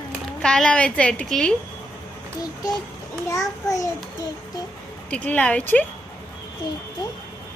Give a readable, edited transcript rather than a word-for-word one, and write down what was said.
काय लावायचं आहे? टिकली, टिकली लावायची.